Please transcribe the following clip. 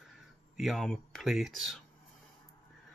The armor plates.